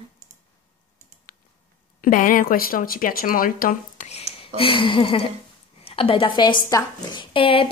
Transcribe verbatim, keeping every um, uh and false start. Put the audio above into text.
Bene, questo ci piace molto. Ovviamente. Vabbè, da festa. E